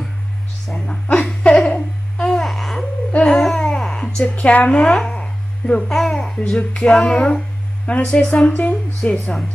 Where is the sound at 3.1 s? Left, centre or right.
Left.